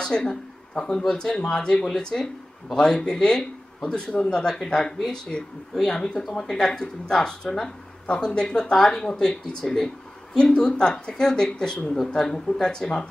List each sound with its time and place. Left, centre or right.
0.0 s speech: centre